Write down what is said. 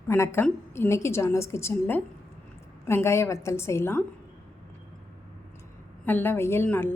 வணக்கம். இன்றைக்கி ஜானோஸ் கிச்சனில் வெங்காய வத்தல் செய்யலாம். நல்லா வெயில் நாளில்.